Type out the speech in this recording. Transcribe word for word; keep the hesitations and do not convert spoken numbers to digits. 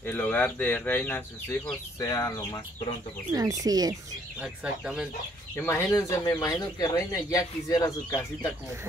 El hogar de Reina y sus hijos sea lo más pronto posible. Así es. Exactamente. Imagínense, me imagino que Reina ya quisiera su casita como